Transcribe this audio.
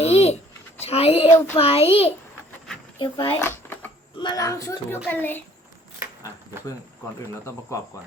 ใช้เอลไฟ เอลไฟ มาลองชุดดูกันเลย อ่ะเดี๋ยวเพิ่งก่อนอื่นเราต้องประกอบก่อน